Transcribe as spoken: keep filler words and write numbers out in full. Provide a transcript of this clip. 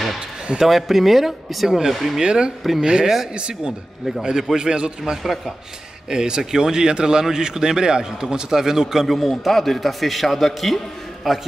Então é primeira e segunda. É primeira, primeira ré e segunda. Legal. Aí depois vem as outras mais pra cá. É, esse aqui é onde entra lá no disco da embreagem. Então quando você tá vendo o câmbio montado, ele tá fechado aqui. Aqui.